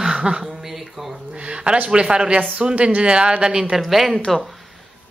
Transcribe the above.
Non mi ricordo. Allora ci vuole fare un riassunto in generale dall'intervento?